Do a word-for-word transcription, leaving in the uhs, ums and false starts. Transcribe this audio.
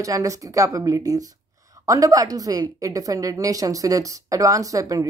And rescue capabilities. On the battlefield, it defended nations with its advanced weaponry.